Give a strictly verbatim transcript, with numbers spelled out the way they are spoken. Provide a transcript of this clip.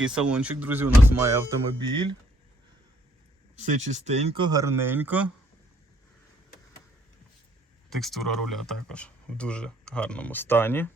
І салончик, друзі, у нас має автомобіль. Все чистенько, гарненько. Текстура руля також в дуже гарному стані.